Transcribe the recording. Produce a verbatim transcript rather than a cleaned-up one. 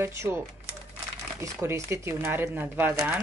Ću iskoristiti u naredna dva dana.